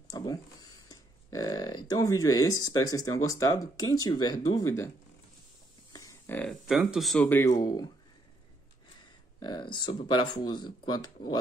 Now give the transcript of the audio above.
Tá bom? Então o vídeo é esse, espero que vocês tenham gostado. Quem tiver dúvida, tanto sobre o parafuso quanto o